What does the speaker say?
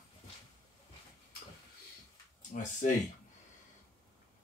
I see.